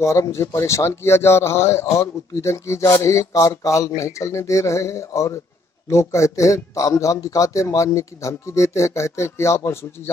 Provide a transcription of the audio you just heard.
द्वारा मुझे परेशान किया जा रहा है और उत्पीड़न की जा रही है, कार्यकाल नहीं चलने दे रहे हैं और लोग कहते हैं, तामझाम दिखाते हैं, मारने की धमकी देते हैं, कहते हैं कि आप अनुसूचित।